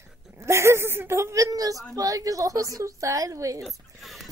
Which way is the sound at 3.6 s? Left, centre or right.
Centre.